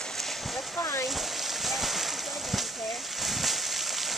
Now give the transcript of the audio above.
That's fine. Yeah, she said doesn't care.